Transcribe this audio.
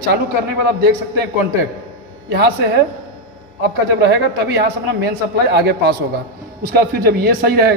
चालू करने के बाद आप देख सकते हैं कॉन्टैक्ट यहाँ से है आपका, जब रहेगा तभी यहाँ से अपना मेन सप्लाई आगे पास होगा। उसके बाद फिर जब ये सही रहेगा।